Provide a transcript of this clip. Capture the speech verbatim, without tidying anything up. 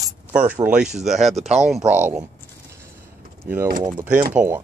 first releases that had the tone problem, you know, on the pinpoint.